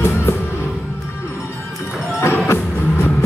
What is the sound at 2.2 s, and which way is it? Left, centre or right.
Music, left.